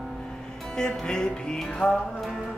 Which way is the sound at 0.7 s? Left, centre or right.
Centre.